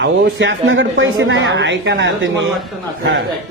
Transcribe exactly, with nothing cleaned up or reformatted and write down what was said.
अहो, शासनाकडे पैसे नाही, ऐका ना तुम्ही. हा.